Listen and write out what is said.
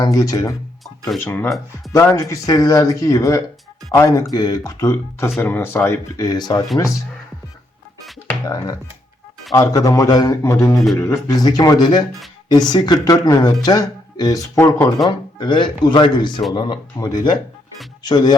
Geçelim kutu açılımına. Daha önceki serilerdeki gibi aynı kutu tasarımına sahip saatimiz. Yani arkada modelini görüyoruz. Bizdeki modeli SC 44 mm spor kordon ve uzay grisi olan modeli. Şöyle.